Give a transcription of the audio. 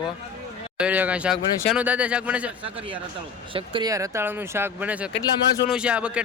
જોઈ રહ્યો કાંઈ શાક બને છે. શેનું દાદા શાક બને છે? સક્કરિયા રતાળું. સક્કરિયા રતાળાનું શાક બને છે. કેટલા માણસોનું છે આ બકેટ?